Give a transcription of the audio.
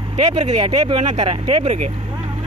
Tape இருக்குதுயா, tape வேணால் தரேன், tape இருக்குது.